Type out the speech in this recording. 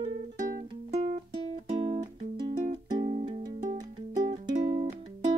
(no speech)